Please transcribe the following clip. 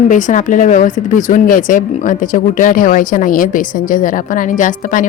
बेसन आपल्याला व्यवस्थित भिजवून घ्यायचं आहे, त्याच्या गुटळ्या ठेवायच्या नाही आहेत बेसनच्या जरा पण, आणि जास्त पाणी.